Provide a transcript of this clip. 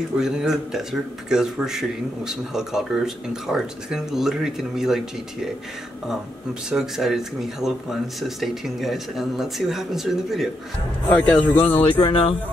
We're gonna go to the desert because we're shooting with some helicopters and cars. It's literally gonna be like GTA. I'm so excited. It's gonna be hella fun, so stay tuned, guys, and let's see what happens during the video. Alright guys, we're going to the lake right now.